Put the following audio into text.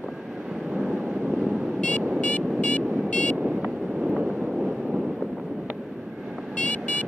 (no speech)